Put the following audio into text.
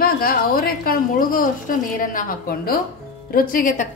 ಇವಾಗ ಅವರೆಕಾಳು ಮುಳುಗುವಷ್ಟು ನೀರನ್ನು ಹಾಕೊಂಡು ರುಚಿಗೆ ತಕ್ಕ.